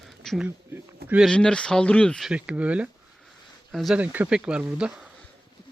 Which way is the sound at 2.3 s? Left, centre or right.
Centre.